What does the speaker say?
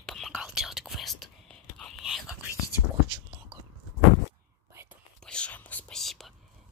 Помогал делать квест. А у меня их, как видите, очень много. Поэтому большое ему спасибо.